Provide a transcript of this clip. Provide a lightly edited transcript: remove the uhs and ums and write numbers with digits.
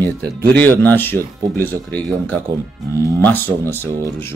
Дури и од нашиот поблизок регион, како масовно се вооружуваат.